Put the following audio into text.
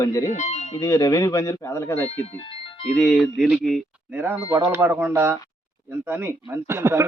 బంజరి, ఇది రెవెన్యూ బంజరి పేదలకే దక్కిద్ది. ఇది దీనికి నిరాంత గొడవలు పడకుండా ఇంత అని మనిషికి ఇంత అని.